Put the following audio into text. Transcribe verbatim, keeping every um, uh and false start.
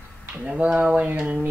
You never know when you're gonna need.